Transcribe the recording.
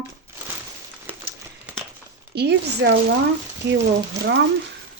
І взяла кілограм.